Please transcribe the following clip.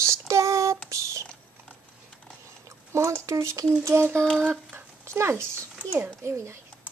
Steps. Monsters can get up. It's nice. Yeah, very nice.